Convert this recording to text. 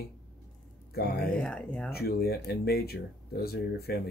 Guy, Julia, and Major. Those are your family.